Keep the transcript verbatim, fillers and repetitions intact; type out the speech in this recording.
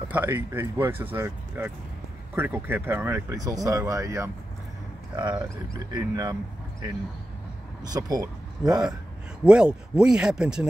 He, he works as a, a critical care paramedic, but he's also a um, uh, in um, in support. Right. Uh, Well, we happen to